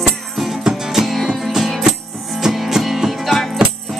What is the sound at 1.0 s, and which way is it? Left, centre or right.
Music, centre.